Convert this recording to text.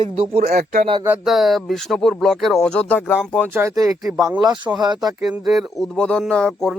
দুপুর 1টা নাগাদ বিষ্ণুপুর ব্লকের অযোধ্যা গ্রাম পঞ্চায়েতে একটি বাংলা সহায়তা কেন্দ্রের উদ্বোধন করলেন।